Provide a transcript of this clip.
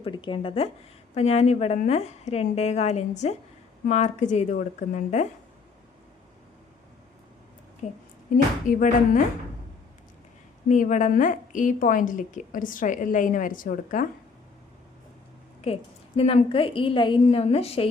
പിടിക്കേണ്ടത്. അപ്പോൾ ഞാൻ ഇവിടെ നിന്ന് 2.25 ഇഞ്ച് മാർക്ക് ചെയ്ത് കൊടുക്കുന്നുണ്ട്. ഓക്കെ, ഇനി ഇവിടെ നിന്ന് ഈ പോയിന്റിലേക്ക് ഒരു ലൈന് വരച്ചു കൊടുക്കുക. ഓക്കെ, ഇനി നമുക്ക് ഈ ലൈനിനെ ഒന്ന് ഷേപ്പ്